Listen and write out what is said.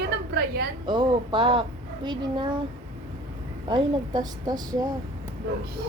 Yan ang Brian. Oh, pak. Pwede na. Ay, nagtastas siya.